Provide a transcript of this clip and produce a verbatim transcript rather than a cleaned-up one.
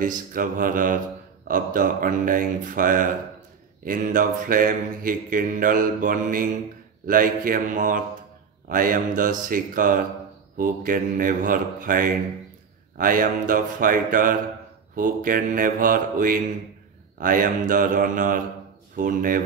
Discoverer of the undying fire. In the flame he kindled burning like a moth. I am the seeker who can never find. I am the fighter who can never win. I am the runner who never.